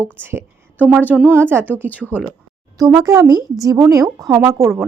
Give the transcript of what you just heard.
বকছে, তোমার জন্য আজ এত কিছু হলো, তোমাকে আমি জীবনেও ক্ষমা করব না।